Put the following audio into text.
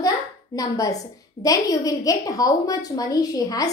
The numbers. Then you will get how much money she has.